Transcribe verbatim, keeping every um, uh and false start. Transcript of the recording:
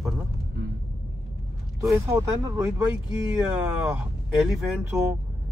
पर ना। तो ऐसा होता है ना रोहित भाई कि एलिफेंट्स हो।